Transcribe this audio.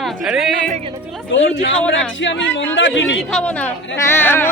আরে তোর নাম রাখছি আমি মন্দাকিনী। খাবো না। হ্যাঁ।